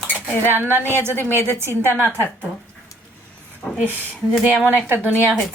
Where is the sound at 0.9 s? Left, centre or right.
Right.